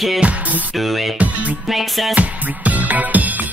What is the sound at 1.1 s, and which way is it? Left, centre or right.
Music, right.